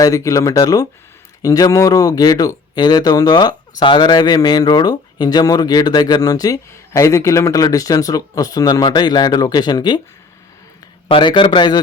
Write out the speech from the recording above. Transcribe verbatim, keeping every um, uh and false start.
ఐదు కిలోమీటర్లు. వింజమూరు గేటు ఏదైతే ఉందో, Sagar highway main road, Vinjamuru gate దగ్గర నుంచి ఐదు కిలోమీటర్ల డిస్టెన్స్ వస్తుందన్నమాట ఈ ల్యాండ్ లొకేషన్కి. Per acre price.